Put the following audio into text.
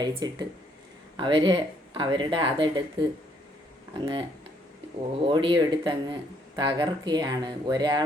കഴിച്ചിട്ട് അവർ അവരുടെ അതെടുത്ത് അങ്ങ് ഓഡിയോ എടുത്തങ്ങ് തകർക്കുകയാണ്. ഒരാൾ.